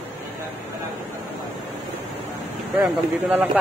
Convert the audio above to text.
Okay, hanggang dito na lang tayo.